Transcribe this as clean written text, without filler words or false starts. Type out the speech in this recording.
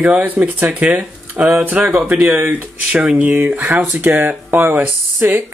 Hey guys, Mickey Tech here. Today I've got a video showing you how to get iOS 6.